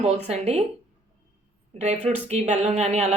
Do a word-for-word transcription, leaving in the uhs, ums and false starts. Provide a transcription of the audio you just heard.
Bowls అండి. Dry ఫ్రూట్స్కి బెల్లం కానీ అలా.